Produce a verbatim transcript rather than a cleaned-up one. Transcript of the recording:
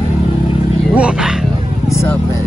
Whoop. What's up, man?